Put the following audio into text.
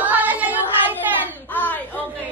Pala niya yung title. Ay, okay.